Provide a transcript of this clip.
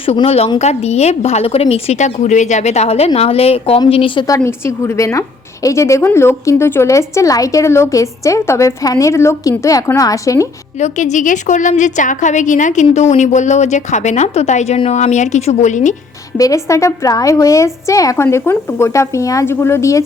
শুকনো লঙ্কা দিয়ে ভালো করে মিক্সিটা ঘুরে যাবে তাহলে, না হলে কম জিনিসে তো আর মিক্সি ঘুরবে না। এই যে দেখুন লোক কিন্তু চলে এসছে, লাইটের লোক এসছে, তবে ফ্যানের লোক কিন্তু এখনও আসেনি। লোককে জিজ্ঞেস করলাম যে চা খাবে কি না, কিন্তু উনি বললো যে খাবে না, তো তাই জন্য আমি আর কিছু বলিনি। বেরেস্তাটা প্রায় হয়ে এসছে। এখন দেখুন গোটা পেঁয়াজগুলো দিয়ে।